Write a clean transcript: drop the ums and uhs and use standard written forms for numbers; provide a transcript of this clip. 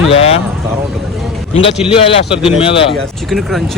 ఇంకా chilli oil వేస్తారు దీని మీద. Chicken crunch.